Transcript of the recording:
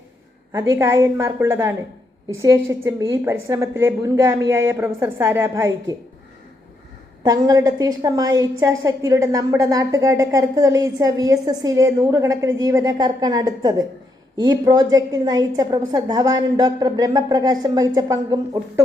അതികായന്മാർക്കുള്ളതാണ്. വിശേഷിച്ചും ഈ പരിശ്രമത്തിലെ മുൻഗാമിയായ പ്രൊഫസർ സാരാഭായിക്ക്. തങ്ങളുടെ തീക്ഷ്ണമായ ഇച്ഛാശക്തിയിലൂടെ നമ്മുടെ നാട്ടുകാരുടെ കരുത്ത് തെളിയിച്ച VSSCയിലെ നൂറുകണക്കിന് ജീവനക്കാർക്കാണ് അടുത്തത്. ഈ പ്രോജക്റ്റിനെ നയിച്ച പ്രൊഫസർ ധവാനും ഡോക്ടർ ബ്രഹ്മപ്രകാശും വഹിച്ച പങ്കും ഒട്ടും.